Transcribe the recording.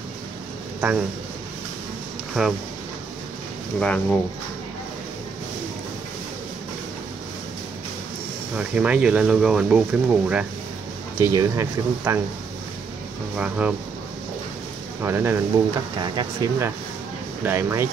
Tăng, home và nguồn. Rồi khi máy vừa lên logo mình buông phím nguồn ra, chỉ giữ hai phím tăng và home. Rồi đến đây mình buông tất cả các phím ra để máy.